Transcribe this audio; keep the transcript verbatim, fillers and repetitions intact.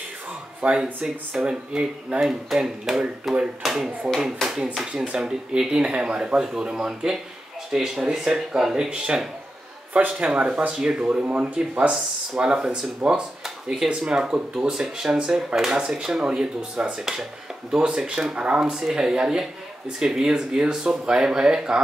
Five six seven eight nine ten eleven twelve thirteen fourteen fifteen sixteen seventeen eighteen है हमारे पास Doraemon के stationery set collection. First है हमारे पास ये Doraemon की बस वाला पेंसिल बॉक्स। देखिए इसमें आपको दो सेक्शन है, पहला सेक्शन और ये दूसरा सेक्शन, दो सेक्शन आराम से है यार। ये इसके व्हील्स गियर्स सब गायब है, कहाँ।